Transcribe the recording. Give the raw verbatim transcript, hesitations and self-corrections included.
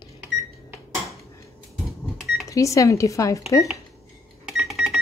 Three seventy five पे।